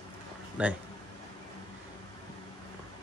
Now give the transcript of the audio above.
Đây.